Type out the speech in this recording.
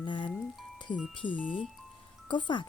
นั้นถือผี ก็ฝาก